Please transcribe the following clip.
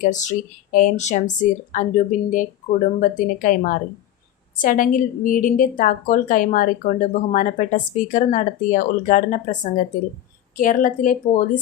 Shri AN Shamseer അനൂപിന്റെ കുടുംബത്തിന് കൈമാറി. ചടങ്ങിൽ വീടിന്റെ താക്കോൽ കൈമാറിക്കൊണ്ട് ബഹുമാനപ്പെട്ട സ്പീക്കർ നടത്തിയ ഉദ്ഘാടന പ്രസംഗത്തിൽ കേരളത്തിലെ പോലീസ്.